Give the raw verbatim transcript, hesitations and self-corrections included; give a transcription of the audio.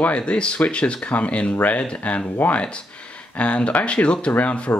Way, these switches come in red and white, and I actually looked around for